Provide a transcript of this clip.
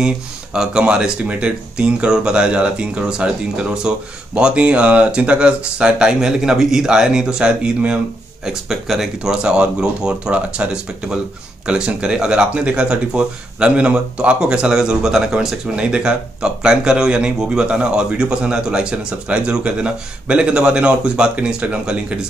कम आ रहा है, एस्टिमेटेड 3 करोड़ बताया जा रहा है, 3 करोड़ 3.5 करोड़। सो बहुत ही चिंता का टाइम है, लेकिन अभी ईद आया नहीं तो शायद ईद में हम एक्सपेक्ट करें कि थोड़ा सा और ग्रोथ हो और थोड़ा अच्छा रिस्पेक्टेबल कलेक्शन करे। अगर आपने देखा है 34 रनवे नंबर तो आपको कैसा लगा जरूर बताना कमेंट सेक्शन में। नहीं देखा है तो आप प्लान कर रहे हो या नहीं वो भी बताना, और वीडियो पसंद आए तो like share and subscribe जरूर कर देना, बेल आइकन दबा देना, और कुछ बात करनी इंस्टाग्राम का लिंक है।